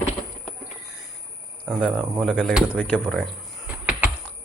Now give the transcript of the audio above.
அந்த மூலைக்கல்லை எடுத்து வைக்க போகிறேன்.